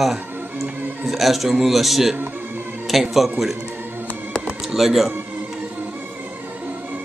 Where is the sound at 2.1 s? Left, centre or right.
Right.